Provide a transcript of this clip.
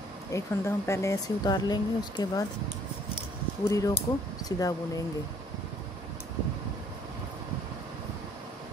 एक फंदा हम पहले ऐसे उतार लेंगे, उसके बाद पूरी रो को सीधा बुनेंगे।